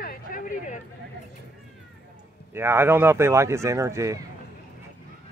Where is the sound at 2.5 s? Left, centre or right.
Centre.